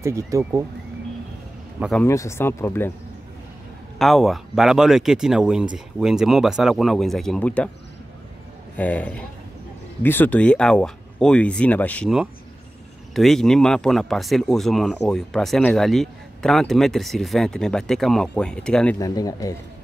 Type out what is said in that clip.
Te kitoko, makambo nyonso sans problème. Awa balabala eketi na wenze, wenze mo basala kuna, wenze ya Kimbuta. Biso toye awa, oyo usine na Bachinois. Toyeki nima mpona parcelle oyo ozomona oyo. Parcelle ezali 30 mètres sur 20, mais bateka mwa coin, etikala neti na ndenge l.